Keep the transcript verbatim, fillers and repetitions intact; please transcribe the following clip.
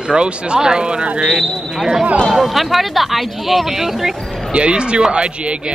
Grossest girl in our grade. I'm part of the I G A gang. Yeah, these two are I G A gang.